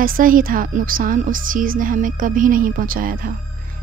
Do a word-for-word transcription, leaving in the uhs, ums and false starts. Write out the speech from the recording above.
ऐसा ही था नुकसान उस चीज़ ने हमें कभी नहीं पहुंचाया था।